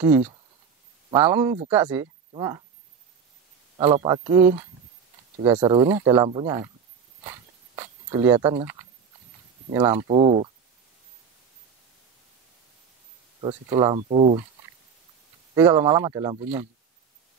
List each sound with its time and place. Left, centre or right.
1.1 s speech: centre
3.7 s speech: centre
7.2 s a sound: centre
9.7 s speech: centre
13.4 s speech: centre
15.5 s speech: centre